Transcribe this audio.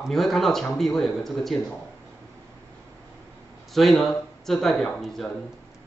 你会看到墙壁会有个这个箭头，所以呢，这代表你人。